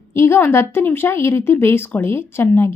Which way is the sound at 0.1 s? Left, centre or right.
Left.